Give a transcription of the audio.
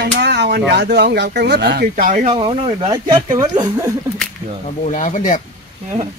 Nói ông anh vợ tôi ông gặp cây mít ông kêu trời không, ông nói để chết cây mít luôn. Mà bộ lá vẫn đẹp.